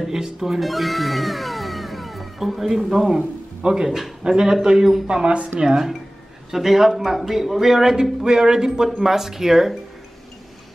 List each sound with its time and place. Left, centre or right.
0.0 s speech: centre
3.2 s speech: centre
5.0 s speech: right
5.6 s a man's voice: centre